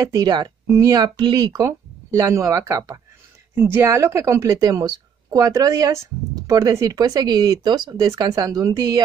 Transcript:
Retirar, me aplico la nueva capa. Ya lo que completemos 4 días, por decir pues seguiditos, descansando un día.